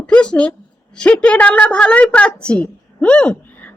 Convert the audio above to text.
উঠিসনি, সে টের আমরা ভালোই পাচ্ছি। হুম।